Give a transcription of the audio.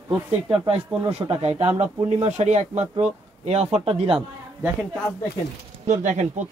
প্রত্যেকটার প্রাইস 1500 টাকা। এটা আমরা পূর্ণিমা শাড়ি একমাত্র এই অফারটা দিলাম। দেখেন কাজ দেখেন, সুন্দর দেখেন।